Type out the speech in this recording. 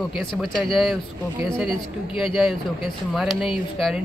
कैसे बचाया जाए, उसको कैसे रेस्क्यू किया जाए, उसको कैसे मारे नहीं, उसका।